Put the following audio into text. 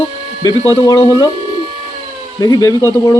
Baby কত বড় হলো দেখি, বেবি কত বড়।